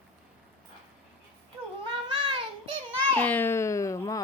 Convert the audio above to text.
ถุงมาม่าดิ้นได้ เออหม้อ